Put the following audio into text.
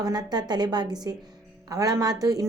ಅವನತ್ತ ತಲೆ ಬಾಗಿಸಿ. ಅವಳ ಮಾತು.